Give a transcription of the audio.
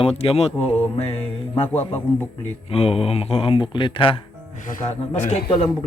Gamot-gamot. Oo, may makuha pa akong buklit. Oo, makuha ang buklit ha. Mas kaya ito lang buklit.